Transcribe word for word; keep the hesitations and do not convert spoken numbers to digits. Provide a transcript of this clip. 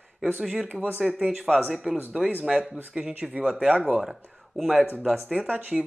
Eu sugiro que você tente fazer pelos dois métodos que a gente viu até agora. O método das tentativas.